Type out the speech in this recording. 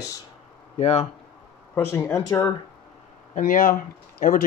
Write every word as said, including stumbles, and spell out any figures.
Yeah, pressing enter, and yeah, everything.